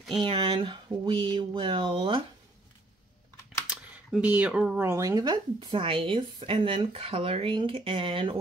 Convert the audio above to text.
And we will be rolling the dice and then coloring in.